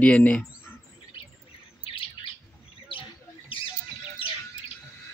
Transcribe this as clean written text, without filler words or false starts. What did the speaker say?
DNA.